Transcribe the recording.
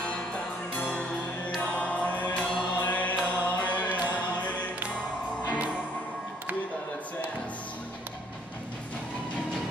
Pyta.